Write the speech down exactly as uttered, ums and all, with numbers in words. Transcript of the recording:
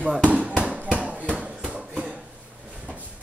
But.